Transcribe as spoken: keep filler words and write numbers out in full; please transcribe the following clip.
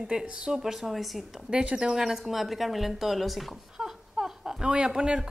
Súper suavecito. De hecho, tengo ganas como de aplicármelo en todo el hocico. Me voy a poner